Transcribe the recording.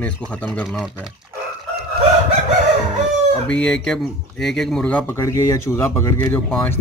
इसको ख़त्म करना होता है। तो अभी एक एक मुर्गा पकड़ के या चूज़ा पकड़ के जो 5।